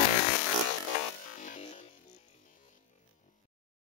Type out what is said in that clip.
(no speech)